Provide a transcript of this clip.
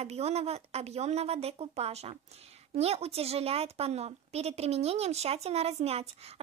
объемного декупажа. Не утяжеляет панно. Перед применением тщательно размять.